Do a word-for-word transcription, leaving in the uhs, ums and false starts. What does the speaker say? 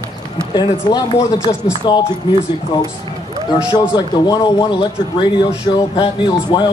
And it's a lot more than just nostalgic music, folks. There are shows like the one oh one Electric Radio Show, Pat Neal's Wild.